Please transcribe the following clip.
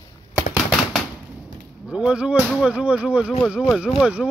Живой, живой, живой, живой, живой, живой, живой, живой, живой.